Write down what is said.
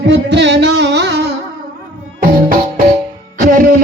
ಪುತ್ರನ. ಕರುಣ.